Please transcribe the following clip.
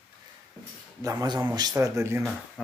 Dá mais uma mostrada ali na